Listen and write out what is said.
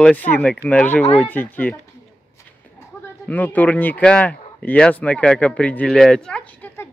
Волосинок на животике. Ну, турника ясно, как определять.